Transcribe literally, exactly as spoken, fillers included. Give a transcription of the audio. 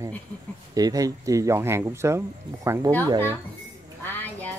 Chị thấy chị dọn hàng cũng sớm, khoảng bốn giờ. ba giờ.